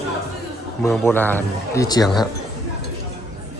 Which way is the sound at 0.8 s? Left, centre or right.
Centre.